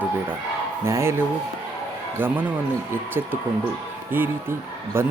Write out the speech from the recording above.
ಬೇಡ. ನ್ಯಾಯಾಲಯವು ಗಮನವನ್ನು ಎಚ್ಚೆತ್ತುಕೊಂಡು ಈ ರೀತಿ.